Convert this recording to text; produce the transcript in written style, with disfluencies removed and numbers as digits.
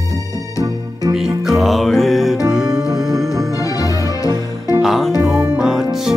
見返るあの街。